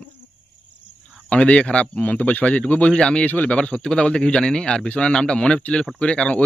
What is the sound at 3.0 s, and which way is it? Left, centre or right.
Speech, left.